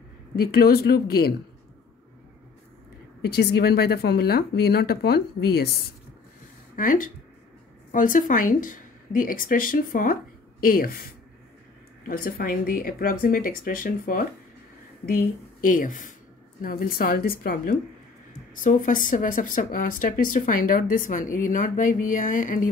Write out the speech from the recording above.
The closed loop gain, which is given by the formula V0 upon Vs, and also find the expression for AF. Also find the approximate expression for the AF. Now we'll solve this problem. So first step is to find out this one, V0 by VI and